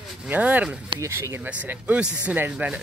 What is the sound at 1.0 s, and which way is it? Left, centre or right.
Speech, right.